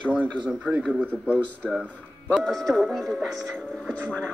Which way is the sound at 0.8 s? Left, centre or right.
Centre.